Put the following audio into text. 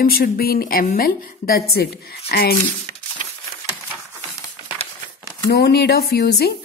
Should be in ml, that's it. And no need of using.